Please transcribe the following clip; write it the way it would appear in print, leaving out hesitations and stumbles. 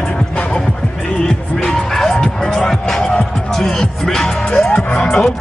Get the motherfucking ends meet. You be trying to motherfucking tease me.